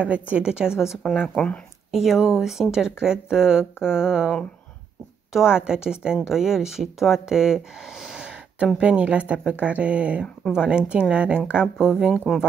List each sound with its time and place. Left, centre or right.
0.0 s speech: right
1.3 s speech: centre
1.9 s speech: centre
5.3 s speech: centre
8.2 s a sound: centre
8.7 s speech: centre
12.3 s speech: centre